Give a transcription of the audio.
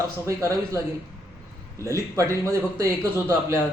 साफसफाई करावीच लागेल. ललित पाटीलमध्ये फक्त एकच होतं आपल्या.